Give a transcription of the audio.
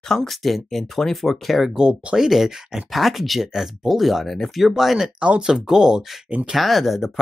tungsten in 24 karat gold plated and package it as bullion. And if you're buying an ounce of gold in Canada, the